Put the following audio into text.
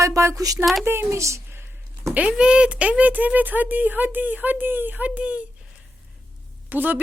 Baykuş neredeymiş? Evet, evet, evet, hadi, hadi, hadi, hadi.